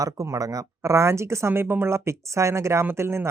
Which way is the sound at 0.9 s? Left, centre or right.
Right.